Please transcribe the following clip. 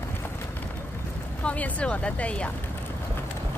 后面是我的队友。